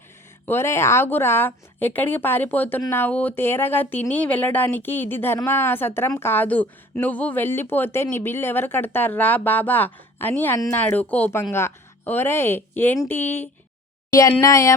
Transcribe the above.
ఒరేయ్ ఆగురా, ఎక్కడికి పారిపోతున్నావు? తేరగా తిని వెళ్ళడానికి ఇది ధర్మసత్రం కాదు. నువ్వు వెళ్ళిపోతే నీ బిల్లు ఎవరు కడతార్రా బాబా అని అన్నాడు కోపంగా. ఒరేయ్ ఏంటి ఈ అన్యాయం?